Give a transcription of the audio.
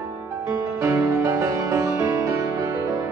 (no speech)